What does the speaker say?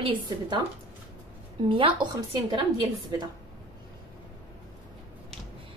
لي الزبدة 150 غرام ديال الزبدة.